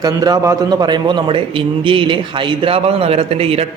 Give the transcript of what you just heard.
സിക്കന്ദ്രാബാദ് എന്ന് പറയുമ്പോൾ നമ്മുടെ ഇന്ത്യയിലെ ഹൈദരാബാദ് നഗരത്തിന്റെ ഇരട്ട